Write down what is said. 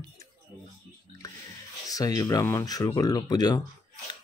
So এই ব্রাহ্মণ শুরু করলো পুজো।